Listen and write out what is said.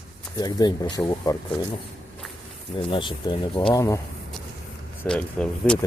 Як день пройшов у Харкові, ну, день начебто і непогано. Все як завжди.